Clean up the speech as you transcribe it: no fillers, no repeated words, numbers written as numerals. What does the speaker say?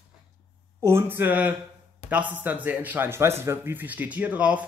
Und das ist dann sehr entscheidend. Ich weiß nicht, wie viel steht hier drauf.